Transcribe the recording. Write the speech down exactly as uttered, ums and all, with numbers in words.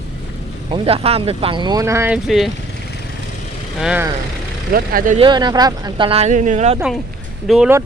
ผมจะข้ามไปฝั่งนู้นนะฮะ FC อ่ารถอาจจะเยอะนะครับ อันตรายนิดนึงเราต้องดูรถ